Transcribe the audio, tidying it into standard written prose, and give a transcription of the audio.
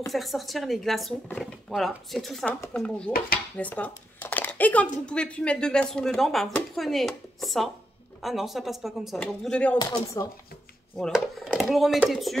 Pour faire sortir les glaçons. Voilà, c'est tout simple comme bonjour, n'est-ce pas? Et quand vous pouvez plus mettre de glaçons dedans, ben vous prenez ça. Ah non, ça passe pas comme ça. Donc vous devez reprendre ça. Voilà. Vous le remettez dessus.